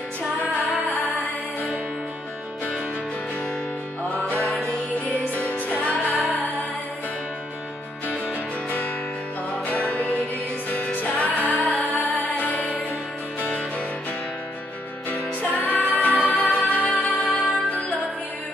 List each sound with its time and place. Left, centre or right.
0.4 s music: left
4.3 s music: left
8.6 s music: left
15.0 s music: left